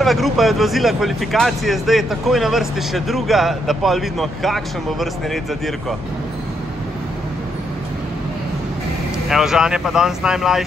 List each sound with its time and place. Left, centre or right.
0.0 s speech: centre
9.3 s speech: centre